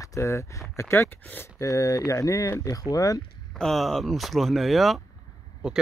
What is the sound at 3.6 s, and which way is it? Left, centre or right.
Speech, centre.